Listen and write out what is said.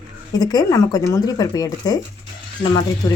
இதுக்கு நம்ம கொஞ்சம் முந்திரி பருப்பு எடுத்து இந்த மாதிரி துருவி.